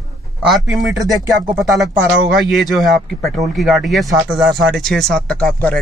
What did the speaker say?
RPM meter देख के आपको पता लग पा रहा होगा ये जो है आपकी पेट्रोल की गाड़ी है। 7000 6.5 7 तक आपका।